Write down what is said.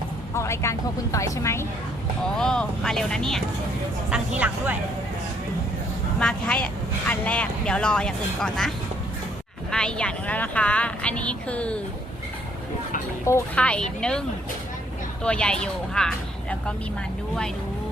ออกรายการครัวคุณต๋อยใช่ไหมโอ้มาเร็วนะเนี่ย สั่งทีหลังด้วย มาแค่อันแรก เดี๋ยวรออย่างอื่นก่อนนะ มาอีกอย่างหนึ่งแล้วนะคะ อันนี้คือ ปูไข่นึ่ง ตัวใหญ่อยู่ค่ะ แล้วก็มีมันด้วยดู